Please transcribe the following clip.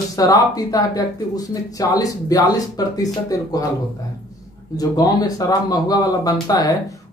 शराब पीता है व्यक्ति उसमें 40-42% अल्कोहल होता है। जो गांव में शराब महुआ वाला बनता है।